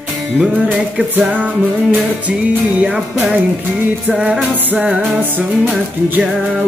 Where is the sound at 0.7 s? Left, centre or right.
Right.